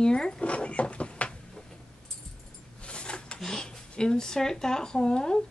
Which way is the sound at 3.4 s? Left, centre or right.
Centre.